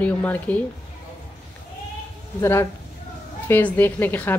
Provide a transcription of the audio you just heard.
हूँ আর কি, ज़रा फेस देखने के।